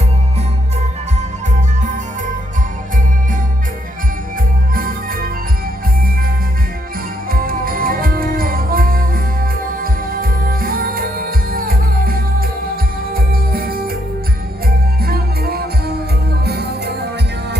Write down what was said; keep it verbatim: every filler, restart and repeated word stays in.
โอ้โอ้โอ้ โอ้โอ้โอ้นอ